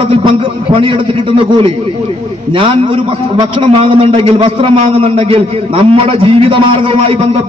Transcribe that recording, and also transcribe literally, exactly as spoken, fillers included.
പങ്ക് പണിയെടുത്ത് കിട്ടുന്ന കൂലി. ഞാൻ ഒരു ഭക്ഷണം വാങ്ങുന്നുണ്ടെങ്കിൽ, വസ്ത്രം വാങ്ങുന്നുണ്ടെങ്കിൽ നമ്മുടെ ജീവിതമാർഗവുമായി ബന്ധപ്പെട്ട.